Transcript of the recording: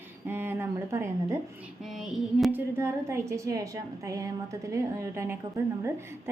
നമ്മൾ പറയുന്നത്. ഈ ഇങ്ങനെ ചുരിദാർ തയ്ച്ച ശേഷം മൊത്തത്തിൽ നെക്കൊക്കെ നമ്മൾ.